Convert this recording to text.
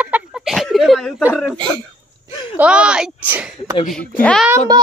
ए भाई उतार रे, उतार। आम्बो।